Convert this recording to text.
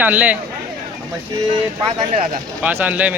आणले? म्हशी पाच आणले दादा. पाच आणले.